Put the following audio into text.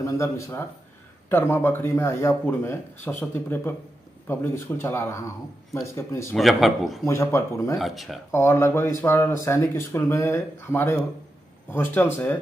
धर्मेंद्र मिश्रा, टर्मा बखरी में अहियापुर में Saraswati public school चला रहा हूँ। मैं इसके प्रिंसिपल मुजफ्फरपुर में। अच्छा। और लगभग इस बार सैनिक स्कूल में हमारे हॉस्टल से